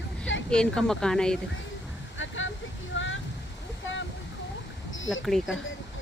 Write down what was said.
ये इनका मकान है, ये देखो लकड़ी का।